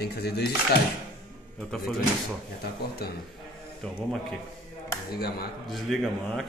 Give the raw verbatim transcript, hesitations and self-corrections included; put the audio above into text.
Tem que fazer dois estágios. Já tá fazendo só. Já tá cortando. Então vamos aqui. Desliga a máquina. Desliga a máquina.